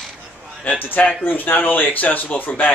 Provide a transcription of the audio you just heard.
That the tack room's not only accessible from back